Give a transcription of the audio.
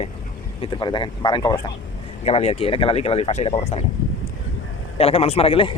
মৃত্যুর পরে দেখেন বারাইন কবরস্থান, গ্যালালি আর কি, এটা গ্যালালির পাশে এটা কবরস্থান। এটা এলাকার মানুষ মারা গেলে।